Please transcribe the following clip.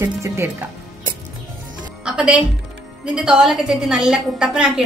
ചെത്തി ചെത്തി എടുക്കാം. അപ്പൊ ദേ ഇതിന്റെ തോലൊക്കെ ചെത്തി നല്ല കുട്ടപ്പനാക്കി.